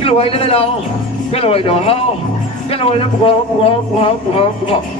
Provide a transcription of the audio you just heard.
Que lo baile de lado, que lo baile bajado, que lo baile empujado, empujado, empujado, empujado, empujado.